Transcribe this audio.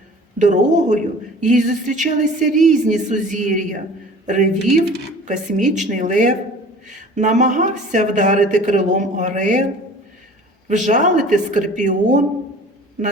Дорогою їй зустрічалися різні сузір'я, ревів космічний лев, намагався вдарити крилом орел, вжалити скорпіон.